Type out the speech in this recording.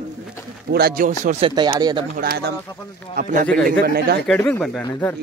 पूरा जोर शोर से तैयारी एकदम हो रहा है, एकदम अपना बिल्डिंग बनने का। एकेडमिक बन रहा है ना इधर।